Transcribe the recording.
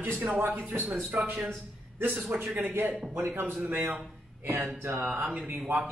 I'm just going to walk you through some instructions. This is what you're going to get when it comes in the mail, and I'm going to be walking